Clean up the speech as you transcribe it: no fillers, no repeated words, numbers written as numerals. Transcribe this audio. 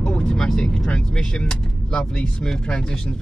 Automatic transmission, lovely smooth transitions.